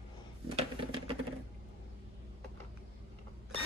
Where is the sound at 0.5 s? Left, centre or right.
Centre.